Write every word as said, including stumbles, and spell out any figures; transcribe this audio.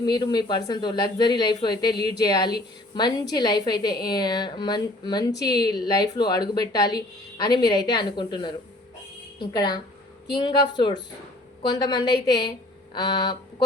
మీరు మీ పర్సన్తో luxury life అయితే లీడ్ చేయాలి, మంచి లైఫ్ అయితే మన్ మంచి లైఫ్లో అడుగుపెట్టాలి అని మీరైతే అనుకుంటున్నారు. ఇక్కడ king of swords, కొంతమంది అయితే.